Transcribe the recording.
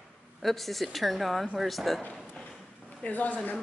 Oops, is it turned on? Where's the... As long as the number.